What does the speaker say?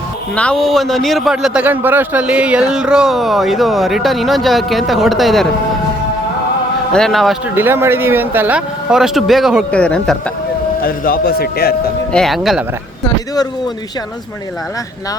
ನಾವು ಒಂದು ನೀರು ಬಾಟ್ಲು ತಗೊಂಡು ಬರೋಷ್ಟರಲ್ಲಿ ಎಲ್ಲರೂ ಇದು ರಿಟರ್ನ್ ಇನ್ನೊಂದು ಜಾಗಕ್ಕೆ ಅಂತ ಹೊಡ್ತಾ ಇದ್ದಾರೆ. ಅಂದರೆ ನಾವು ಅಷ್ಟು ಡಿಲೇ ಮಾಡಿದ್ದೀವಿ ಅಂತಲ್ಲ, ಅವರಷ್ಟು ಬೇಗ ಹೋಗ್ತಾ ಇದ್ದಾರೆ ಅಂತ ಅರ್ಥ. ಅದ್ರದ್ದು ಆಪೋಸಿಟ್ಟೇ ಅರ್ಥ. ಏ, ಹಂಗಲ್ಲ ಬರ. ನಾನು ಇದುವರೆಗೂ ಒಂದು ವಿಷಯ ಅನೌನ್ಸ್ ಮಾಡಿಲ್ಲ ಅಲ್ಲ.